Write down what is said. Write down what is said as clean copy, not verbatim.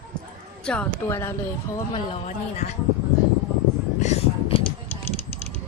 จ่อตัวเราเลยเพราะว่ามันร้อนนี่นะ